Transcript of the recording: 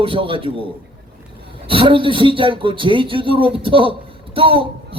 오셔가지고 하루도 쉬지 않고 제주도로부터 또.